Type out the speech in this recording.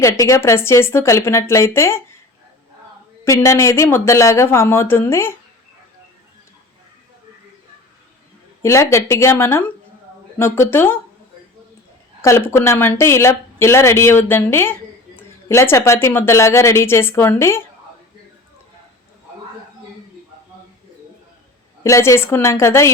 గట్టిగా ప్రెస్ చేస్తూ కలిపినట్లయితే పిండి అనేది ముద్దలాగా ఫామ్ అవుతుంది. ఇలా గట్టిగా మనం నొక్కుతూ కలుపుకున్నామంటే ఇలా రెడీ అవుద్దండి. ఇలా చపాతీ ముద్దలాగా రెడీ చేసుకోండి. ఇలా చేసుకున్నాం కదా.